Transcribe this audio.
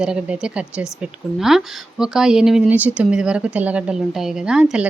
ఎర్రగడ్డ అయితే కట్ చేసి పెట్టుకున్నా. ఒక 8 నుంచి 9 వరకు తెల్లగడ్డలు ఉంటాయి కదా, తెల్ల.